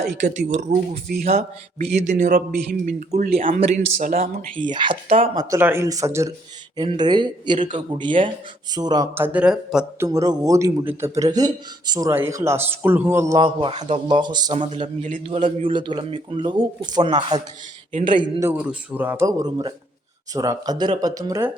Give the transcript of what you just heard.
மலாயிகத்தி வர்ரூஹு ஃபீஹா பிஇத்னி ரப்பிஹிம் மின் குல்லி அம்ரின் சலாமுன் ஹிய ஹத்தா மத்லஇல் ஃபஜ்ர் என்று இருக்கக்கூடிய சூரா கத்ரை 10 முறை ஓதி முடித்த பிறகு சூரா இஹ்லாஸ் குல் ஹு அல்லாஹு அஹத் அல்லாஹு ஸமத் லம் யலித் வலம் யூலத் வலம் யகுன் லஹு குஃபுவன் அஹத் என்ற இந்த ஒரு சூறாவை ஒரு முறை, சூரா கத்ரை 10 முறை.